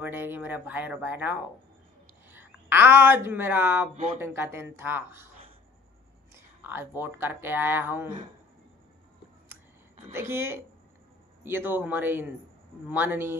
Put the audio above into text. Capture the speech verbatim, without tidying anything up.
बढ़ेगी मेरे भाई और बहनों। आज मेरा वोटिंग का दिन था, आज वोट करके आया हूँ। तो देखिए, ये तो हमारे माननीय।